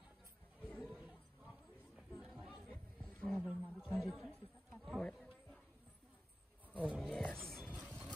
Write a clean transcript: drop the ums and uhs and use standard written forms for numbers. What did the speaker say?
On va lui demander de changer de pied, c'est ça? Ouais. Oh yes.